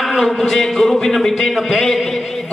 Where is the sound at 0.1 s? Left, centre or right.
Centre.